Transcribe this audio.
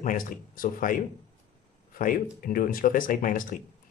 minus 3. So 5, 5 into, instead of s write minus 3.